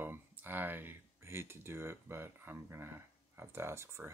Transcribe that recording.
I hate to do it, but I'm gonna have to ask for